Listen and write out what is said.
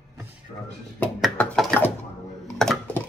Travis, he's gonna be right there. Find a way to be.